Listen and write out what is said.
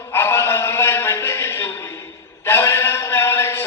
आपण मंत्रालयात बैठक घेतली होती, त्यावेळेला तुम्ही आम्हाला एक.